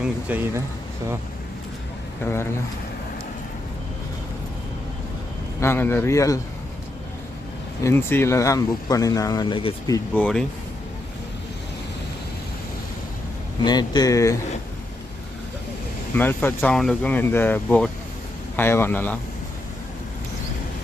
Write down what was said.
செய்யல. ஸோ பாருங்க, நாங்கள் இந்த ரியல் என்சியில் தான் புக் பண்ணியிருந்தாங்க இன்றைக்கு ஸ்பீட் போர்டு. நேற்று மெல்ஃபர்ட் சவுண்டுக்கும் இந்த போட் ஹயர் பண்ணலாம்.